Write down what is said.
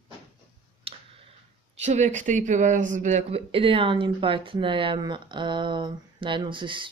Člověk, který pro vás byl jakoby ideálním partnerem, najednou.